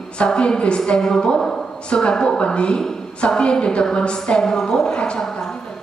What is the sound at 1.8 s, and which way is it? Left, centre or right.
A woman's voice, left.